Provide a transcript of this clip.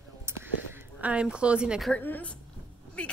I'm closing the curtains.